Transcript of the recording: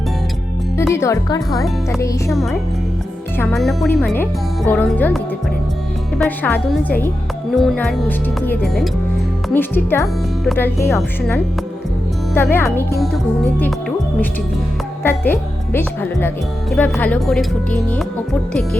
যদি দরকার হয় তাহলে এই সময় সামান্য পরিমাণে গরম জল দিতে পারেন। এবার স্বাদ অনুযায়ী নুন আর মিষ্টি দিয়ে দেবেন। মিষ্টিটা টোটালটাই অপশনাল, তবে আমি কিন্তু ঘুগনিতে একটু মিষ্টি দিই, তাতে বেশ ভালো লাগে। এবার ভালো করে ফুটিয়ে নিয়ে ওপর থেকে।